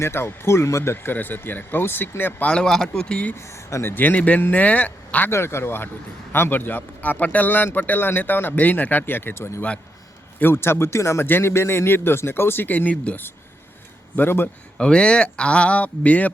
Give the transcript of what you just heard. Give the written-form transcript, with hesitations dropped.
નેતાઓ ફૂલ મદદ કરે છે અત્યારે કૌશિકને પાળવા હાટુથી અને જેની બેનને આગળ કરવા હાટુથી. સાંભળજો, આ પટેલના અને પટેલના નેતાઓના બેયના ટાટિયા ખેંચવાની વાત એવું જ સાબિત થયું ને. આમાં જેની બેન એ નિર્દોષ ને કૌશિક એ નિર્દોષ, બરોબર? હવે આ બે.